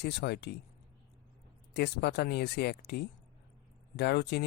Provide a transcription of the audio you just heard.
6টি, তেজপাতা নিয়েছি একটি, দারুচিনি।